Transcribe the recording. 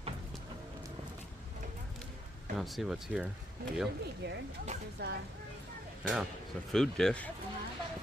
I don't see what's here. Do you? Should be here. This is a Yeah, it's a food dish.